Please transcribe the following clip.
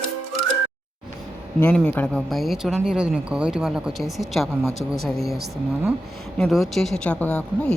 నేను మీ కడప అబ్బాయి. చూడండి, ఈరోజు నేను కువైట్ వాళ్ళకు వచ్చేసి చేప మచ్చుబూస అది చేస్తున్నాను. నేను రోజు చేసే చేప కాకుండా ఈ